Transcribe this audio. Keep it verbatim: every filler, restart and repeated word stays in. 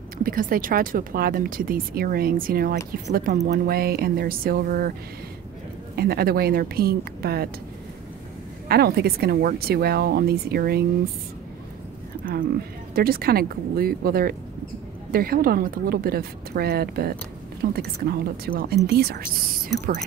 Because they tried to apply them to these earrings, you know, like you flip them one way and they're silver and the other way and they're pink, but I don't think it's gonna work too well on these earrings. Um, they're just kinda glued. Well, they're, they're held on with a little bit of thread, but I don't think it's gonna hold up too well. And these are super